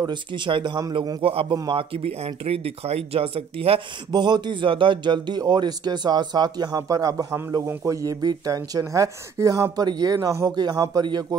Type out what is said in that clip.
और इसकी शायद हम लोगों को अब माँ की भी एंट्री दिखाई जा सकती है बहुत ही ज़्यादा जल्दी। और इसके साथ साथ यहाँ पर अब हम लोगों को ये भी टेंशन है यहाँ पर ये ना हो कि यहाँ पर ये कोई।